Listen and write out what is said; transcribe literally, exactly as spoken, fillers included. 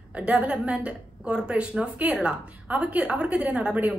Development Corporation of Kerala. അവർക്ക് അവർക്കെതിരെ നടപടി.